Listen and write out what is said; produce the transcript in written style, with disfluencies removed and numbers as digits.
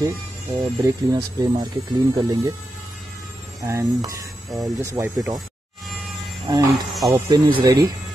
Brake cleaner spray मार के clean कर लेंगे and just wipe it off and our pin is ready.